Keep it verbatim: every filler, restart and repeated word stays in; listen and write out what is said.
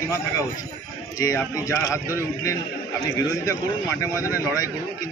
সীমা থাকা উচিত যে আপনি যার হাত ধরে উঠলেন, আপনি বিরোধিতা করুন, মাঠে ময়দানে লড়াই করুন, কিন্তু।